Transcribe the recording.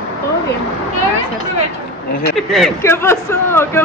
Todo bien. Gracias. ¿Qué pasó? ¿Qué